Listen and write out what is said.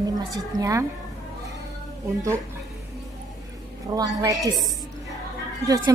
Ini masjidnya untuk ruang ladies. Udah jam.